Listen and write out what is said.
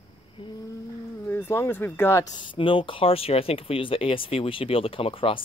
As long as we've got no cars here, I think if we use the ASV, we should be able to come across